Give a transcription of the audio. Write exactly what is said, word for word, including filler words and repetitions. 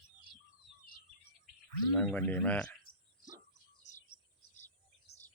มางวันนี้มา